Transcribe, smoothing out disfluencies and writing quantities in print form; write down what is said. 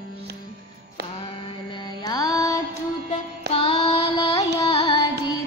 पालयाच्युत पालयादि।